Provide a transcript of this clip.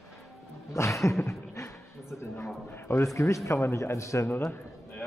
Aber das Gewicht kann man nicht einstellen, oder?